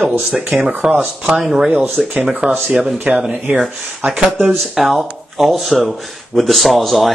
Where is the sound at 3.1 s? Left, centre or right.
Centre.